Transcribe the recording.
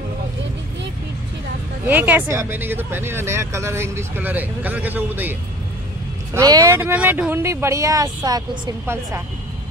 ये कैसे? क्या पहनेंगे तो पहनेंगे, नया कलर है, इंग्लिश कलर है। कलर कैसे वो बताइए। रेड में मैं ढूंढ रही बढ़िया सा कुछ सिंपल सा।